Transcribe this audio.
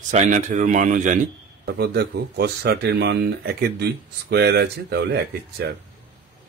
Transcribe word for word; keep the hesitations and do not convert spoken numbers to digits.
Sign আঠেরোর মানও জানি। তারপর দেখো, কস ষাটের মান একের দুই, স্কোয়ার আছে, তাহলে একের চার।